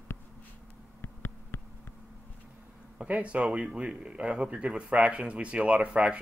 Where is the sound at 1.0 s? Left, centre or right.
Left.